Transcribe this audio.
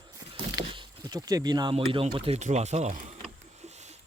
쪽제비나 뭐 이런 것들이 들어와서.